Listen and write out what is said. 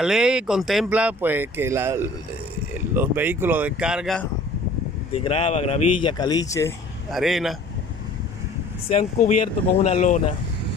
La ley contempla pues que los vehículos de carga de grava, gravilla, caliche, arena, sean cubiertos con una lona.